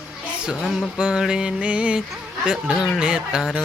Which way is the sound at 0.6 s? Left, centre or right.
Centre.